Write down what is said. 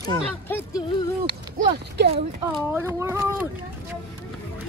What's going on in the world?